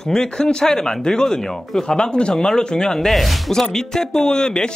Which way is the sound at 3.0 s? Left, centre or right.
Centre.